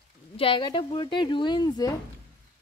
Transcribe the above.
জায়গাটা পুরোটাই রুইন্সে।